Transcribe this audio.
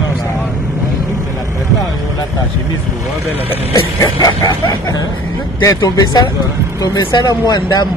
Te, tomesana mwa ndambo.